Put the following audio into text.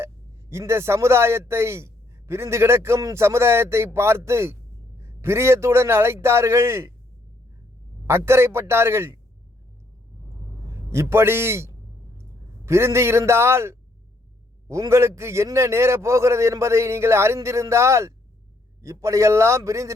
இந்த சமுதாயத்தை, பிரிந்து கிடக்கும் சமுதாயத்தை பார்த்து பிரியத்துடன் அழைத்தார்கள், அக்கறைப்பட்டார்கள். இப்படி பிரிந்து இருந்தால் உங்களுக்கு என்ன நேர போகிறது என்பதை நீங்கள் அறிந்திருந்தால் இப்படியெல்லாம் பிரிந்து.